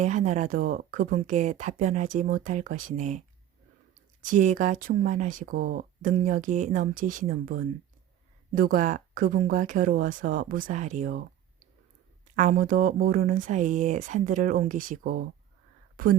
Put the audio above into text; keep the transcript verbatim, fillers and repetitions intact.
하나라도 그분께 답변하지 못할 것이네. 지혜가 충만하시고 능력이 넘치시는 분, 누가 그분과 겨루어서 무사하리요. 아무도 모르는 사이에 산들을 옮기시고.